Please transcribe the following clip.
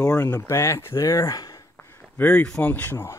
Door in the back there, very functional.